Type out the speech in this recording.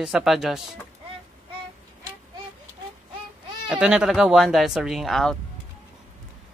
Isa pa, Josh. Ito na talaga one dahil sa ring out.